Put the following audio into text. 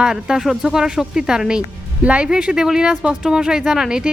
আর তা সহ্য করার শক্তি তার নেই। লাইভে এসে দেবলীনা স্পষ্ট ভাষায় জানান, এটি।